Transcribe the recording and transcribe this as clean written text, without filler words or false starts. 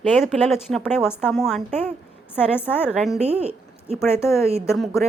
లేదు పిల్లలు వచ్చినప్పుడే వస్తాము అంటే సరే సార్ రండి, ఇప్పుడైతే ఇద్దరు ముగ్గురే.